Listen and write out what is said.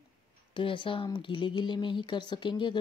तो ऐसा हम गीले गीले में ही कर सकेंगे। अगर